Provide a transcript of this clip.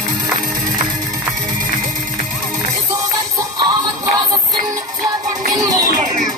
It goes out to all my girls up in the club rocking the.